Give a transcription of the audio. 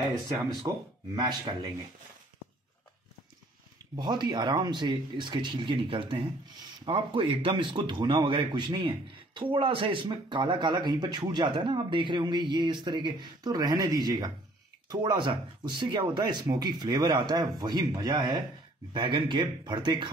है, इससे हम इसको मैश कर लेंगे। बहुत ही आराम से इसके छिलके निकलते हैं। आपको एकदम इसको धोना वगैरह कुछ नहीं है। थोड़ा सा इसमें काला काला कहीं पर छूट जाता है ना, आप देख रहे होंगे ये इस तरह के, तो रहने दीजिएगा थोड़ा सा। उससे क्या होता है, स्मोकी फ्लेवर आता है, वही मजा है बैगन के भरते।